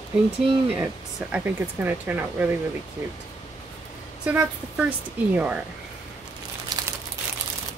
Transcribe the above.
Painting. I think it's going to turn out really, really cute. So that's the first Eeyore.